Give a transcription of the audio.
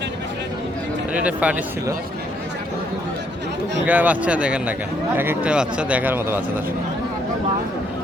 এটা পার্টি ছিল। গায়ে বাচ্চা দেখেন না কেন, এক একটা বাচ্চা দেখার মতো বাচ্চা দর্শক।